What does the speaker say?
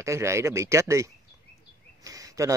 Cái rễ nó bị chết đi. Cho nên.